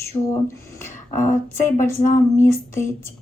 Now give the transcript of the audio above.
Що цей бальзам містить.